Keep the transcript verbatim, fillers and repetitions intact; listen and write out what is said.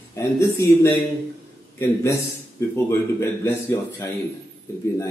And this evening, can bless before going to bed, bless your child. It'll be nice.